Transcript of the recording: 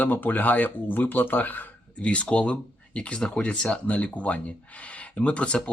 Полягає у виплатах військовим, які знаходяться на лікуванні. Ми про це.